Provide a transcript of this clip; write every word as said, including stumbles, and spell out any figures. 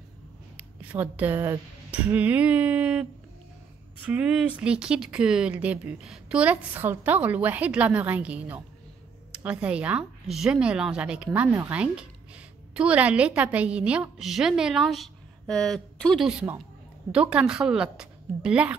يفض plus plus liquide que le début. تورا تسخلطغ الواحد la meringue ينو. غثايا je mélange avec ma meringue. تورا l'étape يني je mélange tout doucement. دوكا نخلط بلا.